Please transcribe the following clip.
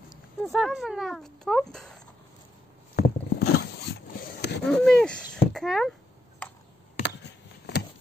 Mam laptop, myszkę.